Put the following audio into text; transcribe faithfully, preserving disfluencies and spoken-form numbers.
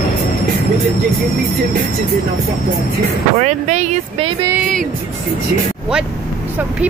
Well, if you give me ten bitches, then I'll fuck all ten. We're in Vegas, baby! What? Some people.